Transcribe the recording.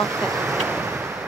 Doctor.